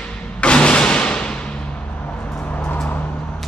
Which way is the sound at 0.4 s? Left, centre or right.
Left.